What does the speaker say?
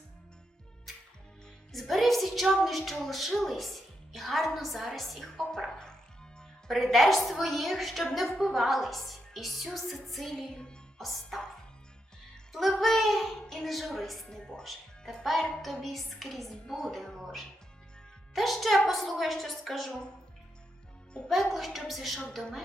Збери всі човни, що лишились, і гарно зараз їх оправ. Придерж своїх, щоб не впивались, і всю Сицилію остав. Пливи і не журись, небоже, тепер тобі скрізь буде ложе. Та ще послухай, що скажу. У пекло, щоб зійшов до мене.